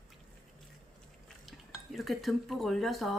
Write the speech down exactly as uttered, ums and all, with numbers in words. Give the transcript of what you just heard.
이렇게 듬뿍 올려서.